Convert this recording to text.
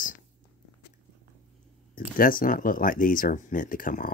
It does not look like these are meant to come off.